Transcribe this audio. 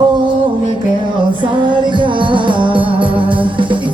แม่แก้วสาลิกา